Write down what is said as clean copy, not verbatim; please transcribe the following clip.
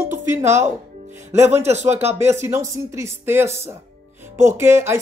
Ponto final. Levante a sua cabeça e não se entristeça, porque a